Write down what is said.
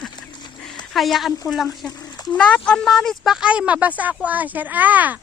Hayaan ko lang siya. Not on mommy's back. Ay, mabasa ako, Asher. Ah.